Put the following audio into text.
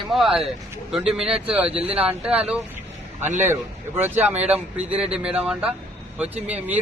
ఏమో అదే 20 మినిట్స్ జల్దీనా అంటే వాళ్ళు అనలేరు. ఇప్పుడు వచ్చి ఆ మేడం ప్రీతిరెడ్డి మేడం అంట వచ్చి మీరు.